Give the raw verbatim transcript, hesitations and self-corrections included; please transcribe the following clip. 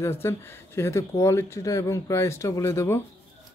যাচ্ছেন। সেক্ষেত্রে কোয়ালিটিটা এবং প্রাইসটা বলে দেবো।